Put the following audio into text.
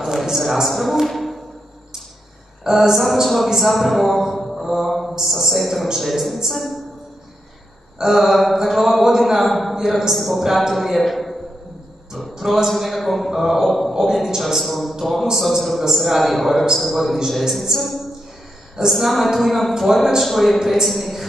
I za raspravu. Započela bi zapravo sa sektorom željeznice. Dakle, ova godina, vjerojatno ste popratili, prolazi u nekakvom obljetničarskom tonu, s obzirom da se radi o Europskoj godini željeznice. S nama je tu Ivan Forgač, koji je predsjednik